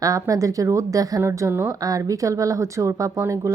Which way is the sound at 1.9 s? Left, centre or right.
Right.